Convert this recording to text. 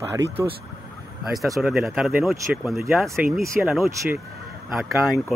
Pajaritos a estas horas de la tarde-noche, cuando ya se inicia la noche acá en Colombia.